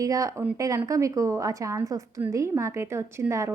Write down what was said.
ఉంటే కనుక మీకు ఆ ఛాన్స్ వస్తుంది. మాకైతే వచ్చింది ఆ రోజు.